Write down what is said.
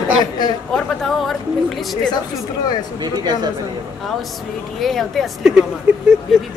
और बताओ, और मेरे को लिस्ट दे दो। सब सूत्रों है, सूत्रों के अनुसार। How sweet, ये होते असली मामा। बेबी।